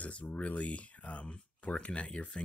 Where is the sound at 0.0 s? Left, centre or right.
Left.